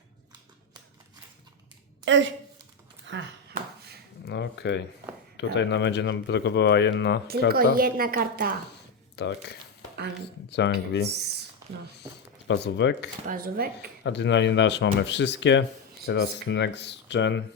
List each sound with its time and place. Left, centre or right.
2.0 s a woman's voice: right
3.1 s a sound: right
4.3 s speech: left
7.3 s a woman's voice: right
9.1 s speech: left
12.5 s speech: left
13.2 s a woman's voice: right
14.0 s speech: left